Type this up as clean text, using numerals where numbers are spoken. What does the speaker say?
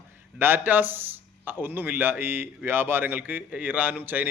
Datas ഒന്നുമില്ല ഈ വ്യാപാരങ്ങൾക്ക്. ഇറാനും ചൈനയും.